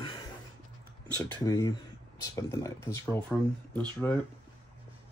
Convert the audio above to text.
So Timmy spent the night with his girlfriend yesterday.